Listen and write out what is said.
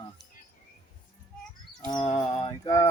ఇంకా.